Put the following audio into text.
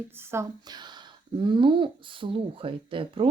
Ну, слухайте, про.